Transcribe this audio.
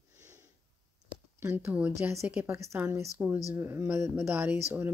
तो जैसे कि पाकिस्तान में स्कूल्स, मदारिस और।